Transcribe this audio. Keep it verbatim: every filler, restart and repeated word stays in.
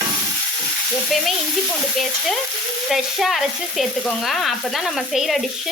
எப்பயுமே இஞ்சி பூண்டு பேஸ்ட்டு ஃப்ரெஷ்ஷாக அரைச்சி சேர்த்துக்கோங்க. அப்போ தான் நம்ம செய்கிற டிஷ்ஷு.